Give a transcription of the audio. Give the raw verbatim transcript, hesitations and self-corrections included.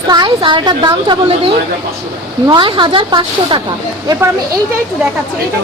Size আর এটার দামটা বলে দিই, নয় হাজার পাঁচশো টাকা। এরপর আমি এইটা একটু দেখাচ্ছি, এইটা।